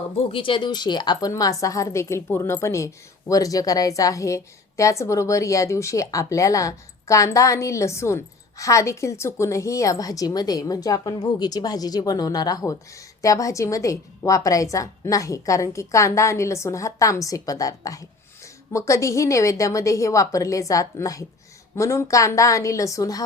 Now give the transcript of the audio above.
भोगीच्या दिवशी आपण मांसाहार देखील पूर्णपणे वर्ज्य करायचा आहे. त्याचबरोबर या दिवशी आपल्याला कांदा आणि लसूण हा देखील चुकूनही या भाजीमध्ये, म्हणजे आपण भोगीची भाजी जी बनवणार आहोत त्या भाजीमध्ये वापरायचा नाही, कारण की कांदा आणि लसूण हा तामसिक पदार्थ आहे. मग कधीही नैवेद्यामध्ये हे वापरले जात नाहीत, म्हणून कांदा आणि लसूण हा